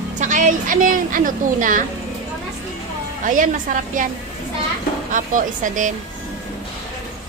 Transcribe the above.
Tsaka, ano yung, ano, tuna? Ayan, masarap yan. Isa? Apo, isa din.